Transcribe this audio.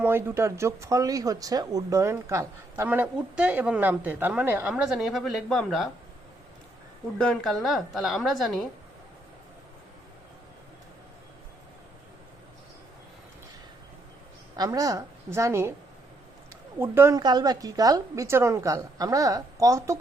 সময় দুটার যোগফলই হচ্ছে উড্ডয়ন কাল। তার মানে উঠতে এবং নামতে। তার মানে আমরা জানি, এভাবে লিখবো আমরা উড্ডয়ন কাল না, তাহলে আমরা জানি উড্ডয়ন কাল বা কি কাল, বিচরণ কাল। আমরা কত